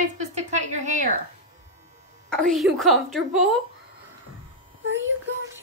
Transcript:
I supposed to cut your hair? Are you comfortable? Are you comfortable?